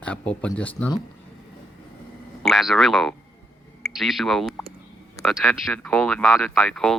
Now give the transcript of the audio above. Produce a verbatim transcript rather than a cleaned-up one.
App open చేస్తున్నాను. Lazarillo. Jieshuo. Attention colon modified colon.